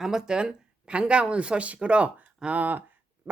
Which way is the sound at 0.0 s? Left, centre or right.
Centre.